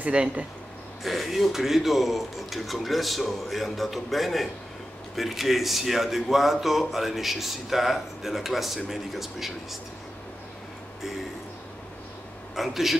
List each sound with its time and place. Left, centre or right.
0.0 s speech: right
1.0 s speech: centre
12.5 s speech: centre